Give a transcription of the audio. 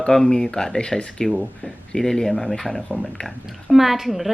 ก็มีโอกาสได้ใช้ skill ที่ได้เรียนมา mechanical เหมือนกันนะครับ มาถึง